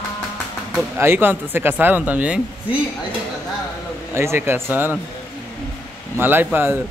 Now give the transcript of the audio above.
Ahí cuando se casaron también. Sí, ahí se casaron. Ahí se casaron. Malay, padre.